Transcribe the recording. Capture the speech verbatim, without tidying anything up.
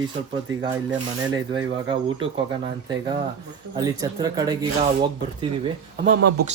ಸ್ವಲ್ಪ ಹೊತ್ತು ಈಗ ಇಲ್ಲೇ ಮನೇಲೇ ಇದ್ವಿ. ಇವಾಗ ಊಟಕ್ಕೆ ಹೋಗೋಣ ಅಂತ ಈಗ ಅಲ್ಲಿ ಛತ್ರ ಕಡೆಗೆ ಈಗ ಹೋಗಿ ಬರ್ತಿದೀವಿ. ಅಮ್ಮ, ಅಮ್ಮ, ಬುಕ್ಸ್.